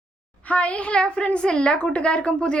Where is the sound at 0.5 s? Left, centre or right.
Left.